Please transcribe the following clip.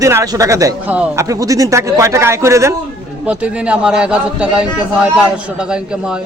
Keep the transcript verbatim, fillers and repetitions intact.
আড়াইশো টাকা দেয়। হ্যাঁ। আপনি প্রতিদিন তাকে কয় টাকা আয় করে দেন? প্রতিদিন আমার এক হাজার টাকা ইনকাম হয়, বারোশো টাকা ইনকাম হয়।